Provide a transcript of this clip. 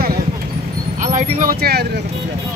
ఆ లైటింగ్లో వచ్చే.